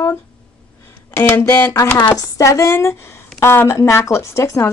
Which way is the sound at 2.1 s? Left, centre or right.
Left.